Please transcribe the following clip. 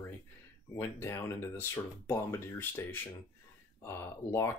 Went down into this sort of bombardier station, locked.